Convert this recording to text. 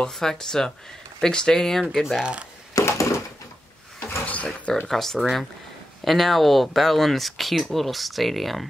Effect, so big stadium, good bat. Just like throw it across the room. And now we'll battle in this cute little stadium.